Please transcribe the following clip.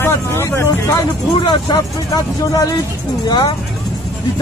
Vertreten und keine Bruderschaft mit Nationalisten, ja? Die